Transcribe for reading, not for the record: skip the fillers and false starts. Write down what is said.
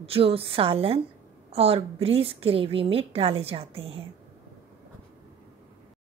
जो सालन और ब्रीज ग्रेवी में डाले जाते हैं।